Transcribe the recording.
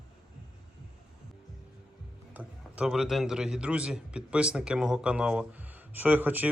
Так, добрий день, дорогі друзі, підписники мого каналу. Що я хотів